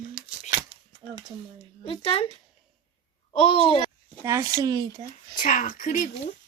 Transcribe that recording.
아, 정말. 일단 나왔습니다. 자, 그리고.